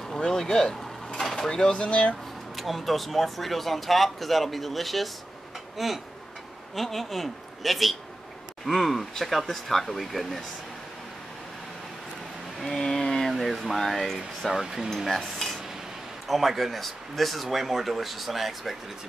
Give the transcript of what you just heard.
Really good. Fritos in there. I'm going to throw some more Fritos on top because that'll be delicious. Let's eat. Check out this taco-y goodness. And there's my sour creamy mess. Oh my goodness, this is way more delicious than I expected it to